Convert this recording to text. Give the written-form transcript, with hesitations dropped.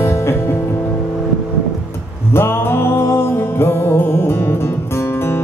Long ago.